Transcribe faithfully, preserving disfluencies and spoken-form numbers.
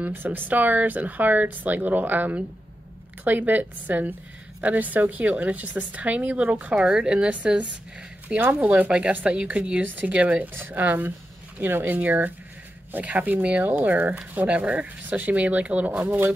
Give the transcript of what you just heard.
Some stars and hearts, like little um, clay bits, and that is so cute. And it's just this tiny little card, and this is the envelope, I guess, that you could use to give it, um, you know, in your like Happy Mail or whatever. So she made like a little envelope.